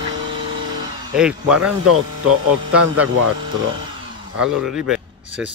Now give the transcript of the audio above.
E il 48 84. Allora ripeto,